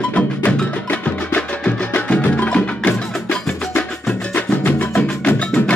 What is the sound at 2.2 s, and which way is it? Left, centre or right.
Wood block, left.